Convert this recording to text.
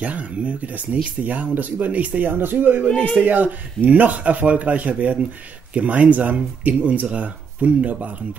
Ja, möge das nächste Jahr und das übernächste Jahr und das überübernächste Jahr noch erfolgreicher werden, gemeinsam in unserer wunderbaren